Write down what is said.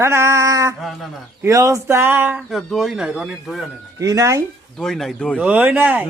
না। না না। কি অবস্থা? দই নাই, রনির দই আনে নাই। কি নাই? দই নাই, দই। দই নাই।